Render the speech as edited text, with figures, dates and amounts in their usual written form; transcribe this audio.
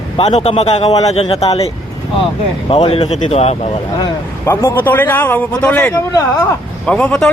Paano ka makakawala dyan sa tali? Okay. Bawal ilusot dito ha, bawal ha. Huwag mo putulin ha, huwag mo putulin. Muna, ha? Huwag mo putulin.